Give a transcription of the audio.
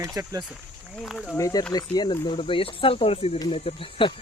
Nature place. Nature place ಏನಂತ ನೋಡೋದು? ಎಷ್ಟು ಸಲ ತೋರಿಸಿದ್ರಿ ನೇಚರ್ ಪ್ಲೇಸ್?